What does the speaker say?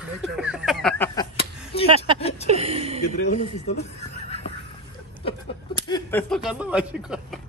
Flecha, güey. ¿Que traigo una pistola? ¿Estás tocando, chico?